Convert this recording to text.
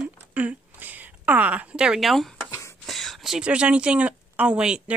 Ah, there we go. Let's see if there's anything. Oh, wait.